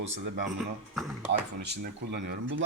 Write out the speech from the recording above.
Olsa da ben bunu iPhone için de kullanıyorum. Bu